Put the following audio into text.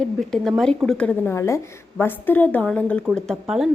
பிட்டு இந்த மாதிரி கொடுக்கறதுனால வஸ்திர தானங்கள் கொடுத்த பலன்.